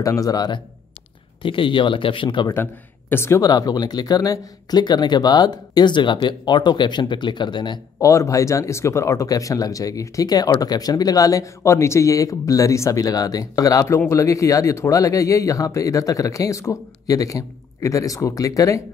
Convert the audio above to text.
Button नज़र आ रहा है, ठीक है, ये वाला कैप्शन का बटन, इसके ऊपर आप लोगों ने क्लिक करना है। क्लिक करने के बाद इस जगह पे ऑटो कैप्शन पे क्लिक कर देना है और भाईजान इसके ऊपर ऑटो कैप्शन लग जाएगी, ठीक है। ऑटो कैप्शन भी लगा लें और नीचे ये एक ब्लरी सा भी लगा दें। अगर आप लोगों को लगे कि यार ये थोड़ा लगा, ये यहाँ पे इधर तक रखें इसको, ये देखें इधर इसको क्लिक करें।